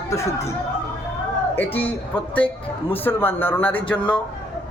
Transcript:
আত্মশুদ্ধি এটি প্রত্যেক মুসলমান নরনারীর জন্য।